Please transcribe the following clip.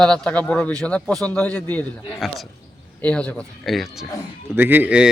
হাজার টাকা বড় বিষয় না, পছন্দ হয়েছে দিয়ে দিলাম। আচ্ছা। এই হচ্ছে কথা। এই হচ্ছে। তো দেখি।